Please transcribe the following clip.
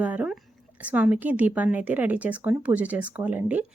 వారం స్వామికి దీపాన్ని అయితే రెడీ చేసుకొని పూజ చేసుకోవాలండి.